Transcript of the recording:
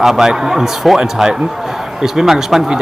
Arbeiten uns vorenthalten. Ich bin mal gespannt, wie